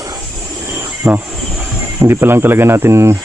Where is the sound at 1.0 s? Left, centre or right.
Right.